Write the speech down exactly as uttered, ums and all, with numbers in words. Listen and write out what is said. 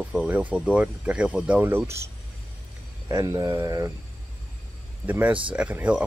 Veel, heel veel door. Ik krijg heel veel downloads. En uh, de mens is echt een heel.